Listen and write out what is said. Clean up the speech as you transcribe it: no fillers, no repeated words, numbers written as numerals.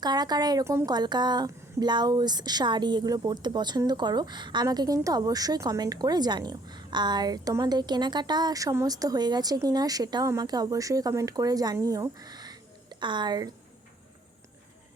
কারা কারা এরকম কলকা ব্লাউজ, শাড়ি এগুলো পরতে পছন্দ করো, আমাকে কিন্তু অবশ্যই কমেন্ট করে জানিও। আর তোমাদের কেনাকাটা সমস্ত হয়ে গেছে কি না সেটাও আমাকে অবশ্যই কমেন্ট করে জানিও। আর।